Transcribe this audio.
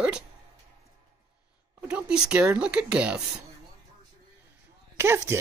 Oh, don't be scared. Look at Gef. Gef did.